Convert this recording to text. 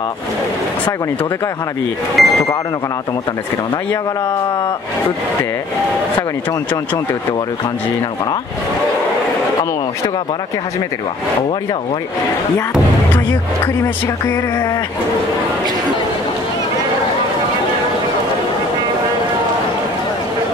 最後にどでかい花火とかあるのかなと思ったんですけど、ナイアガラ打って最後にちょんちょんちょんって打って終わる感じなのかな。あ、もう人がばらけ始めてるわ。終わりだ終わり。やっとゆっくり飯が食える。